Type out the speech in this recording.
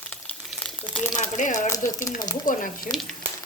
પછી એમાં આપણે અડધો સિંગનો ભૂકો નાખશું.